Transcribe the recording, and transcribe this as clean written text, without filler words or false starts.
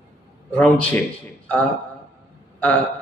Round shape.